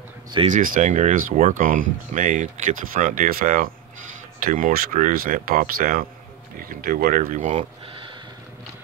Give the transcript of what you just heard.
It's the easiest thing there is to work on me. Get the front diff out, two more screws and it pops out. You can do whatever you want.